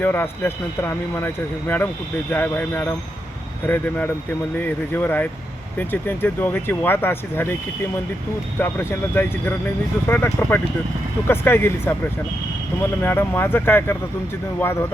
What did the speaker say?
रजेवर असल्यास नंतर आम्ही म्हणायचं की मॅडम कुठे जाय भाई मॅडम, खरे मॅडम, ते म्हणले रजेवर आहेत. त्यांचे त्यांचे दोघांची वाद अशी झाले की ते म्हणले तू ऑपरेशनला जायची गरज नाही, मी दुसरा डॉक्टर पाठवतो, तू कसं काय गेलीस ऑपरेशनला? तर म्हणलं मॅडम माझं काय करता, तुमची तुम्ही वाद होता.